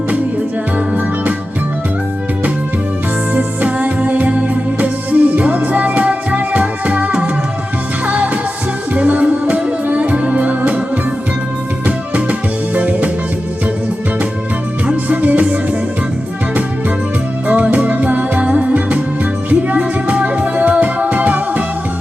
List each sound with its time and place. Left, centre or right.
3.3 s music: right
11.9 s music: right
15.1 s music: right
17.5 s music: right